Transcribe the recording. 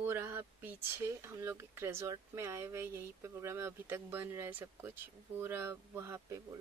वो रहा पीछे, हम लोग एक रिजॉर्ट में आए हुए, यहीं पे प्रोग्राम है, अभी तक बन रहा है सब कुछ। वो रहा वहाँ पे वो।